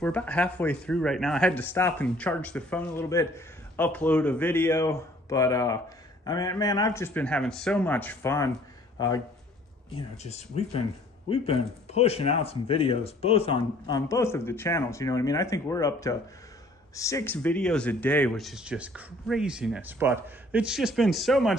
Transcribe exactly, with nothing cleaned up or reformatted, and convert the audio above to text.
We're about halfway through right now. I had to stop and charge the phone a little bit, upload a video, but uh, I mean, man, I've just been having so much fun. Uh, you know, just we've been we've been pushing out some videos both on, on both of the channels. You know what I mean? I think we're up to six videos a day, which is just craziness. But it's just been so much.